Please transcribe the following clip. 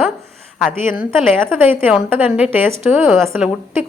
అది ఎంత లేతదైతే ఉంటుందండి టేస్ట్, అసలు ఉట్టి.